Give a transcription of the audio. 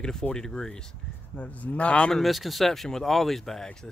Negative 40 degrees. That is not common misconception with all these bags.